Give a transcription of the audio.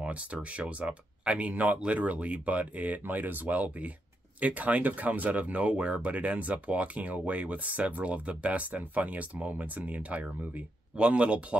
Monster shows up. I mean, not literally, but it might as well be. It kind of comes out of nowhere, but it ends up walking away with several of the best and funniest moments in the entire movie. One little plot